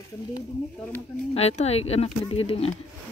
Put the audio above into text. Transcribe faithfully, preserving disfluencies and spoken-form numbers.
Ay, ito ay anak ni Diding eh.